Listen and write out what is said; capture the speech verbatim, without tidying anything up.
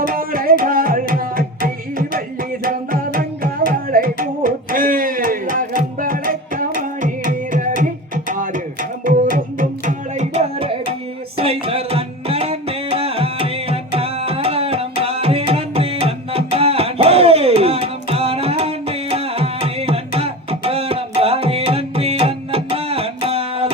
வளைகால் நாட்டி வெள்ளி சிறந்த தங்கவளை கூட்டி கந்தளை தமணி நிரவி ஆறு கணம்பூருந்தும் தலை வரவி. சைதர் நன்னே நானே நன்னாரம் தானே நன்னே நன்னா நானம் தானே நானே நன்னா நானம் தானே நன்னே நன்னா.